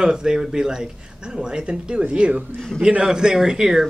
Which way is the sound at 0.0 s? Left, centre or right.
Centre.